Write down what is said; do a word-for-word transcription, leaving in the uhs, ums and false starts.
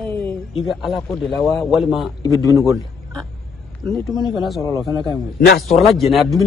I bɛ Ala ko de la wa, walima i bɛ dumuni ko de la? Ni dumuni fana sɔrɔ la, o fana ka ɲi koyi. N'a sɔrɔla jɛnɛya dumuni.